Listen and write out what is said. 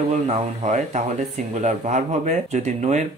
noun হয় তাহলে singular verb হবে, যদি নো এর